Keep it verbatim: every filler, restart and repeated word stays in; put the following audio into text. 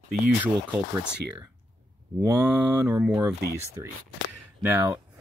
The usual culprits here. One or more of these three. Now,